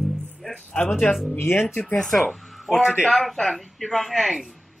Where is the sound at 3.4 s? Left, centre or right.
Centre.